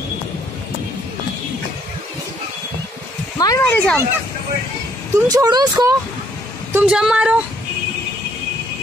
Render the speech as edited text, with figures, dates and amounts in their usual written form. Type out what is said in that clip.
मार मारे जंप, तुम छोड़ो उसको, तुम जंप मारो।